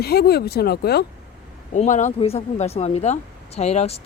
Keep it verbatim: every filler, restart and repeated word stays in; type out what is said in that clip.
해구에 붙여놨고요. 오만 원 보유상품 발송합니다. 자이락.